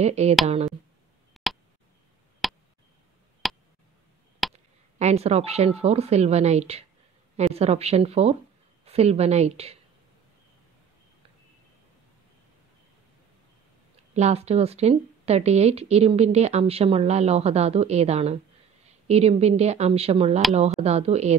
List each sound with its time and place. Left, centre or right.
0.0 s speech: right
1.3 s tick: centre
2.4 s a sound: centre
4.9 s speech: right
14.1 s speech: right